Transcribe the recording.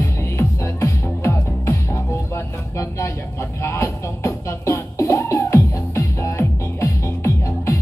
Diri sa diskuhan, kauban ng kanaya, paghatong tanan. Iat.